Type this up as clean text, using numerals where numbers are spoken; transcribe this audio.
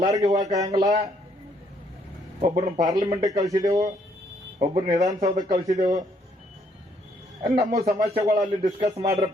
ಎಲ್ಲರಿಗೂ ಹೋಗಕ್ಕಾಗಂಗಿಲ್ಲ. ಒಬ್ಬರನ್ನ ಪಾರ್ಲಿಮೆಂಟಿಗೆ ಕಳಿಸಿದೆವು, ಒಬ್ಬರನ್ನ ವಿಧಾನಸೌಧಕ್ಕೆ ಕಳಿಸಿದೆವು. ನಮ್ಮ ಸಮಸ್ಯೆಗಳು ಅಲ್ಲಿ ಡಿಸ್ಕಸ್ ಮಾಡ್ರಪ್ಪ.